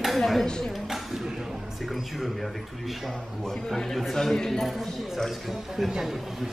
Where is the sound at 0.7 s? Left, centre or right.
Centre.